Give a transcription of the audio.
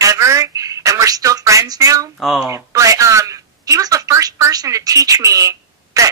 Ever, and we're still friends now. Oh. But he was the first person to teach me that.